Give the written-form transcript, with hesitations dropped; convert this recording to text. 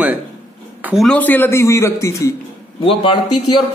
फूलों से लदी हुई रखती थी, वह बढ़ती थी और।